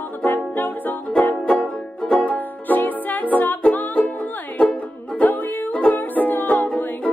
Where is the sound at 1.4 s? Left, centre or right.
Left.